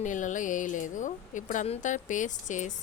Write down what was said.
నీళ్ళలో వేయలేదు. ఇప్పుడు అంతా పేస్ట్ చేసి.